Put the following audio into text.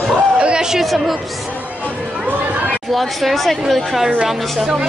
We got to shoot some hoops. Vlog store, it's like really crowded around me, so.